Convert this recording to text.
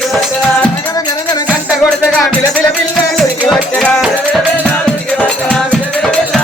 గనగన గంట కొడతగా బిలబిల పిల్లలు వచ్చరా.